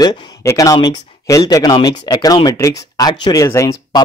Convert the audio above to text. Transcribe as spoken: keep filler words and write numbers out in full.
Economics, health economics, econometrics, actuarial science.